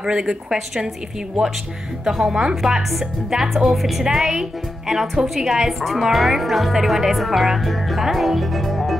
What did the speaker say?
Really good questions if you watched the whole month. But that's all for today, and I'll talk to you guys tomorrow for another 31 Days of Horror. Bye.